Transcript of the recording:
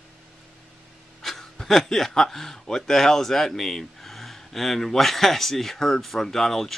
Yeah, what the hell does that mean? And what has he heard from Donald